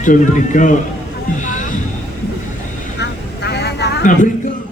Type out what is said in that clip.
จนผลิตก็ แต่ผลิตก็